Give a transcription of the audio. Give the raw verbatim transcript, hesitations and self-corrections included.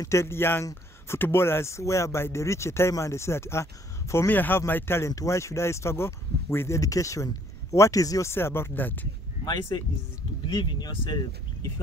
Young footballers, whereby they reach a time and they say that, ah, for me, I have my talent, why should I struggle with education? What is your say about that? My say is to believe in yourself. If you